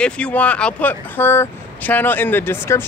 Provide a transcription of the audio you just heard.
If you want, I'll put her channel in the description.